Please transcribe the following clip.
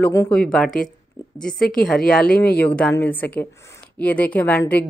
लोगों को भी बांटिए, जिससे कि हरियाली में योगदान मिल सके। ये देखें वैंड्रिक।